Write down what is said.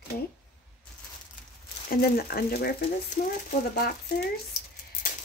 Okay. And then the underwear for this month, well, the boxers.